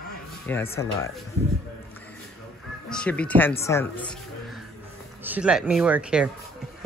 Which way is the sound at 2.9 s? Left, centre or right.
Centre.